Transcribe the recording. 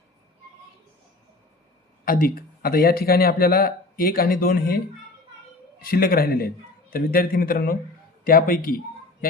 अधिक. आता या ठिकाणी आपल्याला 1 आणि 2 हे शिल्लक राहिलेले आहेत. तर विद्यार्थी मित्रांनो, त्यापैकी या